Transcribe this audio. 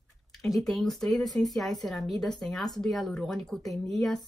Ele tem os três essenciais ceramidas, tem ácido hialurônico, tem